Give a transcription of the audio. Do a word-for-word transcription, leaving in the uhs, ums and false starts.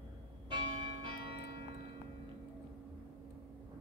(no speech)